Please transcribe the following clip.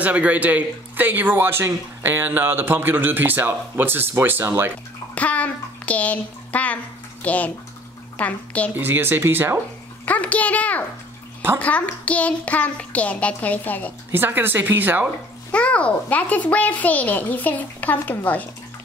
Have a great day. Thank you for watching, and the pumpkin will do the peace out. What's his voice sound like? Pumpkin, pumpkin, pumpkin. Is he going to say peace out? Pumpkin out. Pumpkin, pumpkin. That's how he says it. He's not going to say peace out? No, that's his way of saying it. He says pumpkin version.